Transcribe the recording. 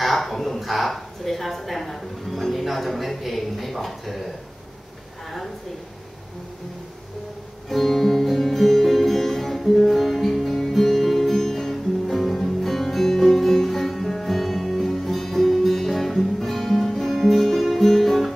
ครับผมหนุ่มครับ สวัสดีครับสแตมครับ วันนี้เราจะมาเล่นเพลงไม่บอกเธอ 3 4